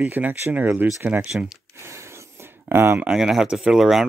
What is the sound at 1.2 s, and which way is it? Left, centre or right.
Speech, centre.